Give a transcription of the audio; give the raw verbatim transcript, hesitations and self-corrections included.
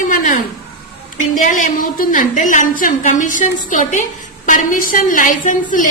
మన ఇండియాలో ఏమవుతుందంటే లంచం, కమిషన్స్ తోటి పర్మిషన్, లైసెన్స్.